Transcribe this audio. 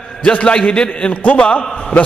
Just like he did in Quba.